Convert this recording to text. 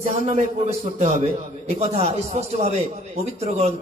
জাহান্নামে প্রবেশ করতে হবে। এ কথা স্পষ্টভাবে পবিত্র গ্রন্থ।